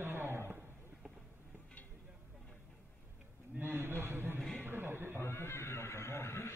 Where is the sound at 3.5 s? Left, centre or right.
Right.